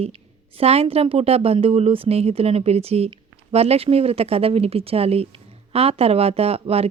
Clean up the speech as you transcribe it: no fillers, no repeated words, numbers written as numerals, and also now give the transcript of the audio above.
సాయంత్రం పూట బంధువులు, స్నేహితులను పిలిచి వరలక్ష్మి వ్రత కథ వినిపించాలి. ఆ తర్వాత వారికి.